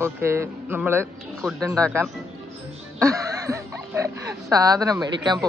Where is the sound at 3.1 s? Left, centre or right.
Centre.